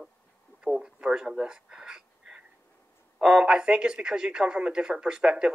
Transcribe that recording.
full version of this. I think it's because you come from a different perspective.